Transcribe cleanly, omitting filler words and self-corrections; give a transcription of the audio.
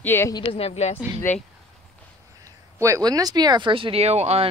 Yeah, he doesn't have glasses today. Wait, wouldn't this be our first video on